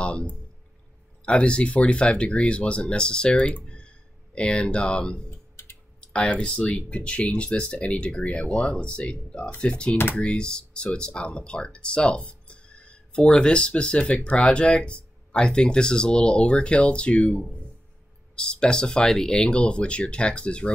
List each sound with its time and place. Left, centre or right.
0.0 s speech: centre